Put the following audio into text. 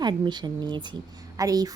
Admission নিয়েছি। আর এই।